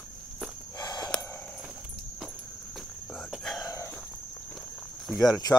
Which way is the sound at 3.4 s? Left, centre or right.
Centre.